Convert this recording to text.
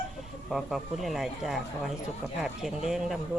ขอขอบคุณหลายๆจ้าขอให้สุขภาพแข็งแรงร่ำรวย